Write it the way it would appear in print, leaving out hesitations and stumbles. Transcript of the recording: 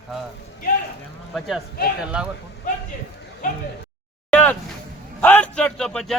हाँ, 50 एक लावर. 6850.